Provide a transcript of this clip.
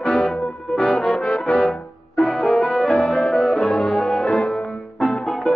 (no speech)